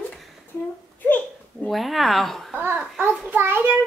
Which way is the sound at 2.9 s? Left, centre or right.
Right.